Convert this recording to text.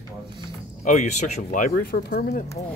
Oh, you search your library for a permanent?